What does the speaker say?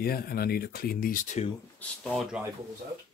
Yeah, and I need to clean these two star drive holes out.